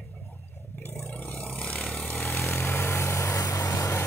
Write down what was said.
(no speech)